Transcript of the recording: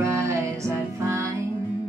Eyes I'd find.